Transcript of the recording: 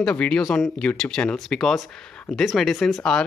The videos on YouTube channels because these medicines are